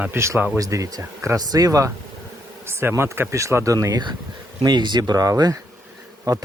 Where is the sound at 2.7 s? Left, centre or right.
Right.